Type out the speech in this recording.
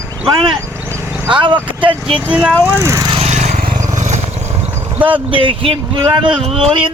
પણ આ વખતે જીતી ના આવો ને તો દેશી પીવાનું છોડી.